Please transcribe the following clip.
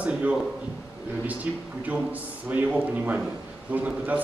Ее вести путем своего понимания. Нужно пытаться.